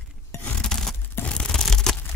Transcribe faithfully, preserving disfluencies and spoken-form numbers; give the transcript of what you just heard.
(no speech)